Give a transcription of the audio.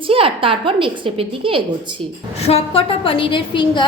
আর তারপর নেক্সট স্টেপের দিকে এগোচ্ছি। সবকটা পনিরের ফিঙ্গার।